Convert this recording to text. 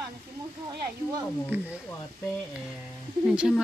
Nws ntsej muag.